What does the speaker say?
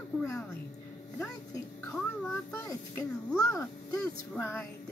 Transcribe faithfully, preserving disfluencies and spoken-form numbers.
Rally, and I think Carloppa is gonna love this ride.